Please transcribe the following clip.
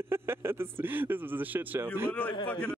This was a shit show. You literally fucking.